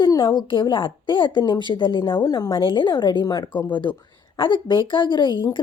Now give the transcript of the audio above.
ನಾವು ಕೇವಲ 10 ನಿಮಿಷದಲ್ಲಿ ನಾವು ನಮ್ಮ ಮನೇಲೇ ನಾವು ರೆಡಿ ಮಾಡ್ಕೊಬೋದು. ಅದಕ್ಕೆ ಬೇಕಾಗಿರೋ.